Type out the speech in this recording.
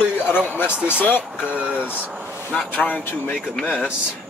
I don't mess this up because not trying to make a mess.